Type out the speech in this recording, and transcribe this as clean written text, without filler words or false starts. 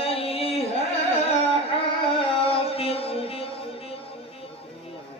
عليها حافظ.